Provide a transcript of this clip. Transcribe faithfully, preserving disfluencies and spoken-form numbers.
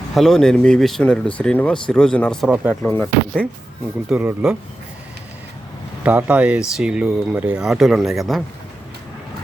Hello, నేను మీ విశ్వనరుడు శ్రీనివాస్. ఈరోజు నరసరావుపేటలో ఉన్నటువంటి గుంటూరు రోడ్లో టాటా ఏసీలు మరి ఆటోలు ఉన్నాయి కదా.